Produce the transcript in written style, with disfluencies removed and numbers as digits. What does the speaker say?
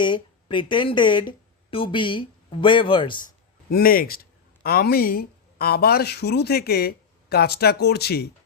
Pretended to be weavers. Next, আমি আবার শুরু থেকে কাজটা করছি।